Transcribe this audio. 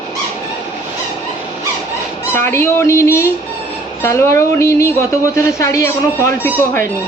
শাড়িও নিইনি, সালোয়ারও নিইনি, গত বছরের শাড়ি এখনও ফল পিকো হয়নি।